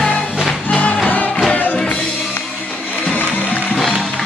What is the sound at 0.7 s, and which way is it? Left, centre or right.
Music, left.